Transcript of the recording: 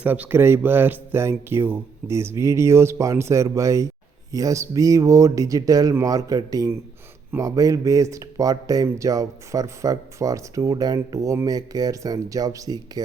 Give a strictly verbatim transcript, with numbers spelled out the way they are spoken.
Subscribers, thank you. This video sponsored by S B O Digital Marketing, mobile based part-time job, perfect for student, homemakers and job seekers.